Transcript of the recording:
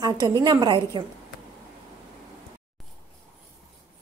Atomic number ആയിരിക്കും.